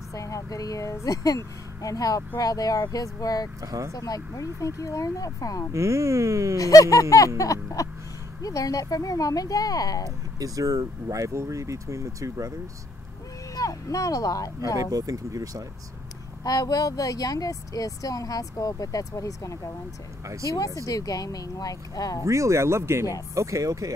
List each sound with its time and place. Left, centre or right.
0.1 s speech: left
3.6 s speech: right
3.9 s speech: left
5.7 s speech: right
6.6 s a sound: left
8.4 s speech: left
10.0 s speech: right
13.6 s speech: left
14.8 s speech: right
16.4 s speech: left
22.2 s speech: right